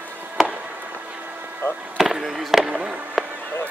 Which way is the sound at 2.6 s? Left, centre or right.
Right.